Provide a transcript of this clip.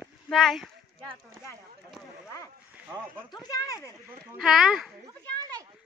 Bye. हाँ।